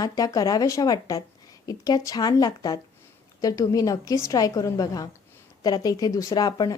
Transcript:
त्या कराव्याशा वाटतात, इतक्या छान लागतात. तर तुम्ही नक्कीच ट्राय करून बघा. तर आता इथे दुसरा आपण